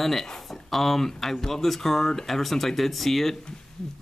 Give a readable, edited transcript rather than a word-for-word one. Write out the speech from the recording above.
Zenith. I love this card ever since I did see it.